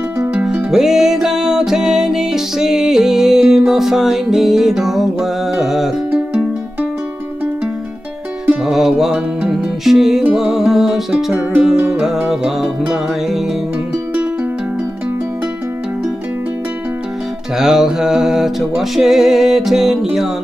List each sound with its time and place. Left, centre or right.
0.2 s music: centre
0.7 s music: centre
8.6 s music: centre
17.6 s music: centre